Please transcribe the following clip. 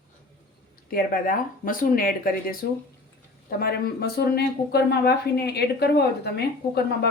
ત્યારબાદ આ મસૂરને એડ કરી દઈશું. તમારે મસૂરને કુકરમાં બાફીને એડ કરવા હોય તો તમે કુકરમાં.